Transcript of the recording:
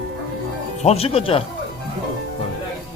손 씻었지?